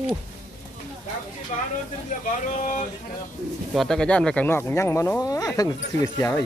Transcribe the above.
จอดจักรยานไว้ข้างนอกยังมาเนาะถึงซื้อเสียไว้